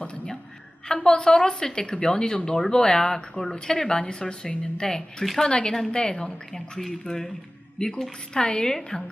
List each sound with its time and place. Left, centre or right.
0.9 s a woman's voice: centre